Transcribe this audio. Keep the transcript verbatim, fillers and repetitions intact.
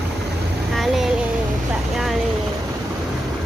Ha, ni ni, ni, ya ni.